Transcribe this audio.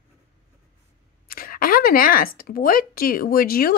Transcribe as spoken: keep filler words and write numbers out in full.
I haven't asked, what do would you